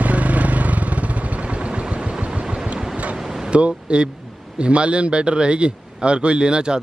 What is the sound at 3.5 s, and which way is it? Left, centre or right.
A man's voice, right.